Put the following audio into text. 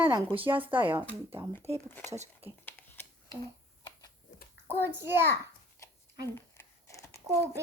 난 곳이었어요. 일단 엄마 테이프 붙여줄게. 고지야. 아니. 고비.